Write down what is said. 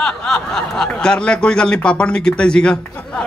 कर लिया, कोई गल नहीं, पापा ने भी किया ही सीगा।